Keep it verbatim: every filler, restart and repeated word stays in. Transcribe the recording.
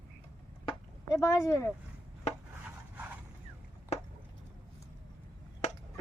এ বাঁচবে না।